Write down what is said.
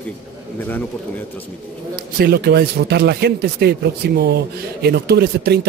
Que me dan oportunidad de transmitir. Sí, lo que va a disfrutar la gente este próximo, en octubre, este 30.